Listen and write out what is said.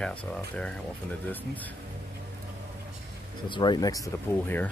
Castle out there off in the distance. So it's right next to the pool here.